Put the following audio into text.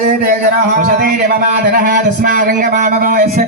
ఉషతేరివ మాతరః తస్మారంగమామవో యస్య.